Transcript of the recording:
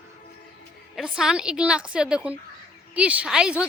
এটা সান ইগনাক্সের, দেখুন কি সাইজ।